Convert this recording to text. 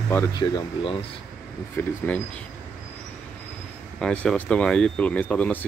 Para de chegar a ambulância, infelizmente. Mas se elas estão aí, pelo menos tá dando assistência.